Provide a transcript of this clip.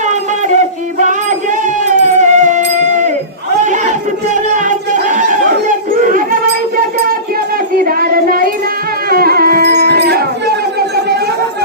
आंबाड्याची बाजे. अगं बाई, त्याच्या तेलाची धार नाही ना.